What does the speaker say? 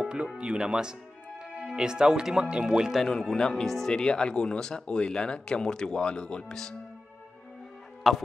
Y una masa, esta última envuelta en alguna misteria algodonosa o de lana que amortiguaba los golpes.